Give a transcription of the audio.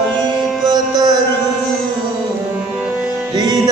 Kalpataru.